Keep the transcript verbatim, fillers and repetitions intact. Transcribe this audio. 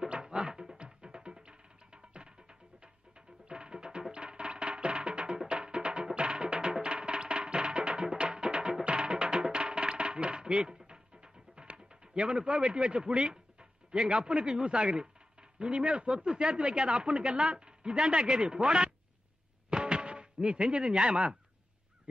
எவனுக்கோ வெட்டி வச்ச குழி எங்க அப்பனுக்கு யூஸ் ஆகுது. இனிமேல் சொத்து சேர்த்து வைக்காத அப்பனுக்கெல்லாம் இதாண்டா கேதி. போடா. நீ செஞ்சது நியாயமா?